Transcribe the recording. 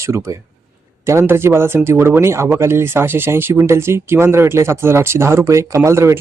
रुपये. त्यानंतरची बाजार समिती वडवणी, आवक आलेली 686 क्विंटलची, किमान दर भेटले 7810 रुपये, कमाल दर भेटले.